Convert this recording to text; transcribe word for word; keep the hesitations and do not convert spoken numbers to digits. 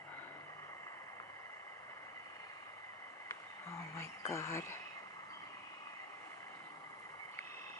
Oh my God.